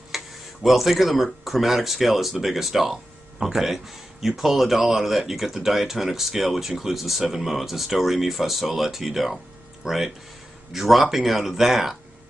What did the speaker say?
Well, think of the chromatic scale as the biggest doll. Okay. You pull a doll out of that, you get the diatonic scale, which includes the seven modes. It's do, re, mi, fa, sol, la, ti, do, right? Dropping out of that